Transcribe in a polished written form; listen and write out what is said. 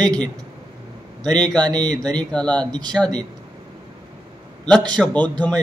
घेत, दरेकाने दरेकाला दीक्षा देत, लक्ष बौद्धमय.